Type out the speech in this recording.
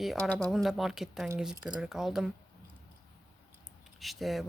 Araba. Bunu da marketten gezip görerek aldım. İşte.